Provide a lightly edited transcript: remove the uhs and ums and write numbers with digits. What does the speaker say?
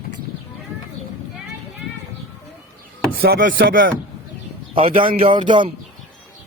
Sabe sabe. Adan gördüm.